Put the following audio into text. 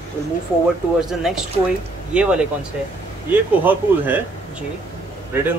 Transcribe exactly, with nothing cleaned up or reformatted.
We'll move forward towards the next koi. ये वाले कौन से है? ये कोहाकूज है। जी। Red and.